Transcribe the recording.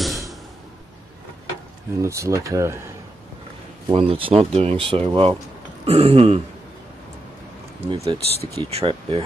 And it's like a one that's not doing so well. Move that sticky trap there.